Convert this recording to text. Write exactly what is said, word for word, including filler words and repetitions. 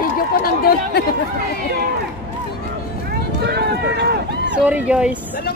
Video ko nandun. Sorry, Joyce.